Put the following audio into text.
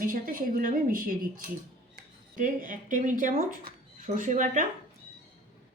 সাথে সেগুলো আমি মিশিয়ে দিচ্ছি। 1 টেবিল চামচ সর্ষে বাটা।